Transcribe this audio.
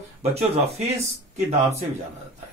बच्चों रफेज के नाम से भी जाना जाता है।